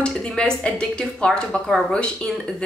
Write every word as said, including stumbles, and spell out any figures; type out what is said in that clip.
The most addictive part of Baccarat Rouge in the